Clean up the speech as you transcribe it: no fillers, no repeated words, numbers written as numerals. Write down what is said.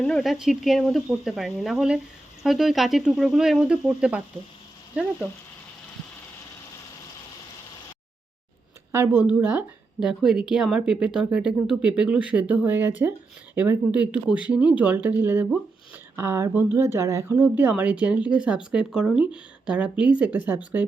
ওটা ছিটকে এর মধ্যে পড়তে পারেনি, না হলে হয়তো ওই কাচের টুকরোগুলো এর মধ্যে পড়তে পারতো, জানো তো। আর বন্ধুরা দেখো, এদিকে আমার পেঁপের তরকারিটা কিন্তু পেঁপেগুলো সেদ্ধ হয়ে গেছে। এবার কিন্তু একটু কষিয়ে নিয়ে জলটা ঢেলে দেবো। আর বন্ধুরা, যারা এখনও অবধি আমার এই চ্যানেলটিকে সাবস্ক্রাইব করোনি তারা প্লিজ একটা সাবস্ক্রাইব।